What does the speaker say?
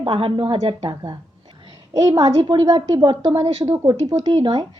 52,000 টাকা। এই মাঝি পরিবারটি বর্তমানে শুধু কোটিপতিই নয়,